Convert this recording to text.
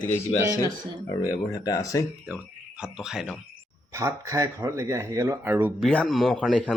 কিবা আছে আৰু এইবোৰ সেকে আছে। ভাতটো খাই লওঁ। ভাত খাই ঘৰলৈকে আহি গ'লোঁ আৰু বিৰাট মহ কাৰণে এইখন।